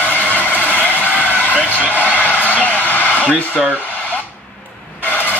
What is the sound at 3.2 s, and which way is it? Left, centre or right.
Speech, left.